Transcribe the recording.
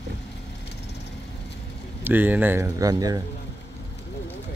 Đi thế này gần như là.